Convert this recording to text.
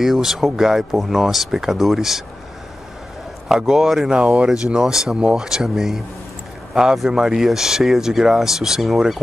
Deus, rogai por nós, pecadores, agora e na hora de nossa morte. Amém. Ave Maria, cheia de graça, o Senhor é